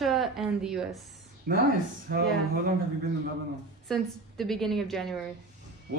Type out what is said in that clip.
And the US. Nice. How long have you been in Lebanon? Since the beginning of January.